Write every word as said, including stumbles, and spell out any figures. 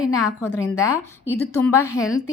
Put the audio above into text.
ಹಾಕೋದ್ರಿಂದ ಇದು ತುಂಬ ಹೆಲ್ತಿ.